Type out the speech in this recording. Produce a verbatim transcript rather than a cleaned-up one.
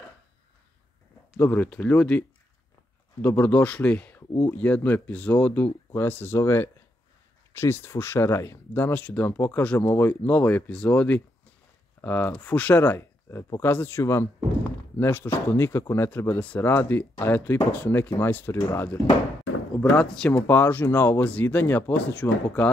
Dobro jutro, ljudi, dobrodošli u jednu epizodu koja se zove Čist fušeraj. Danas ću da vam pokažem u ovoj novoj epizodi a, fušeraj. E, pokazat ću vam nešto što nikako ne treba da se radi, a eto ipak su neki majstori uradili. Obratit ćemo pažnju na ovo zidanje, a posle ću vam pokazati.